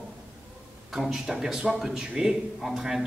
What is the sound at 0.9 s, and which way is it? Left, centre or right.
A woman's voice, centre.